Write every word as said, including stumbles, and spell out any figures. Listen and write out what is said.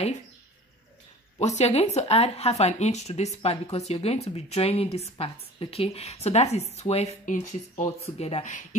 But you're going to add half an inch to this part because you're going to be joining this part, okay? So that is twelve inches altogether.